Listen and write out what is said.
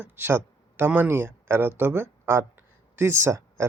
7। তামানিয়া এর অর্থ হবে 8। তিসা এর।